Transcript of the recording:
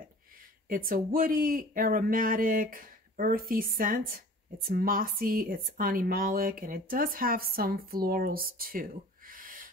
It's a woody, aromatic, earthy scent. It's mossy, it's animalic, and it does have some florals too.